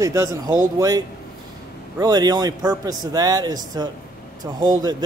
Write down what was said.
It doesn't hold weight. Really, the only purpose of that is to hold it.